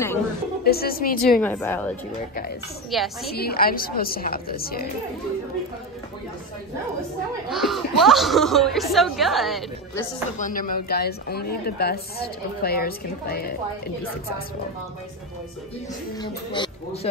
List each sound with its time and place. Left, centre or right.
0.7 s a woman's voice: left
1.4 s a woman's voice: centre
3.3 s a woman's voice: left
7.4 s a woman's voice: centre
10.4 s a woman's voice: left
16.2 s speech: centre